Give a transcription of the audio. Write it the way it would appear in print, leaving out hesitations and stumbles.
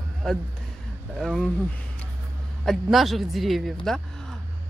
От наших деревьев, да.